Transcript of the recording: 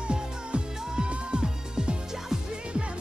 (no speech)